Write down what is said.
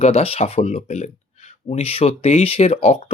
দুর্গাদাস সাফল্য পেলেন। 1923-এর।